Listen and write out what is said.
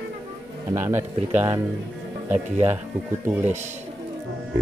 Anak-anak diberikan hadiah buku tulis.